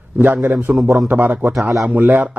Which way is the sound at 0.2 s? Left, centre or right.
Right.